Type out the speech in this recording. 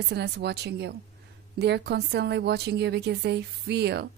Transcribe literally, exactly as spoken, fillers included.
Person is watching you. They are constantly watching you because they feel.